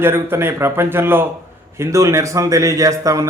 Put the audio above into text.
జరుగుతున్నాయి. ప్రపంచంలో హిందువులు నిరసనలు తెలియజేస్తూ ఉన్నారు.